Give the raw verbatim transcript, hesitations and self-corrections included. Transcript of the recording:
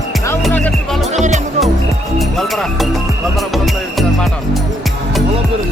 Goalpara, Goalpara. Button.